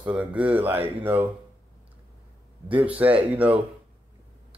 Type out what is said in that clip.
Feeling good, like, you know, Dipset, you know.